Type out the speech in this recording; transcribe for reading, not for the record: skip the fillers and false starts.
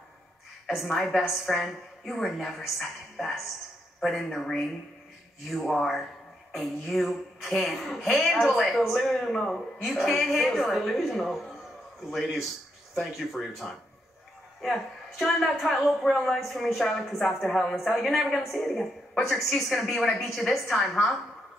As my best friend, you were never second best. But in the ring, you are, and you can't handle it. Delusional. You can't handle it. Delusional. Ladies, thank you for your time. Yeah. Shine that title up real nice for me, Charlotte, because after Hell in a Cell, you're never going to see it again. What's your excuse going to be when I beat you this time, huh?